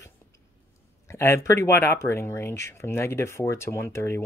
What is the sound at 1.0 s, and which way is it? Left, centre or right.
Speech, left.